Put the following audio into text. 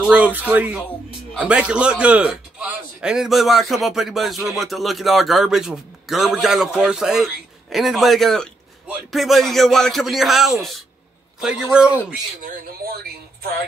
Rooms clean and make it look good. Ain't anybody want to come up anybody's room with it looking all garbage, with garbage on the floor. So ain't anybody gonna, people ain't gonna want to come in your house. Clean your rooms. In there in the morning, Friday.